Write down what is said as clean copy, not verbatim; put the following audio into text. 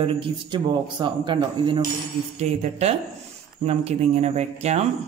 ഒരു gift box ആവും കണ്ടോ. ഇതിനുള്ളിൽ ഗിഫ്റ്റ് ചെയ്തിട്ട് നമുക്കിതിങ്ങനെ വെക്കാം.